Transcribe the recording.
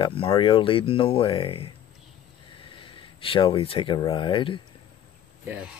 Got Mario leading the way. Shall we take a ride? Yes.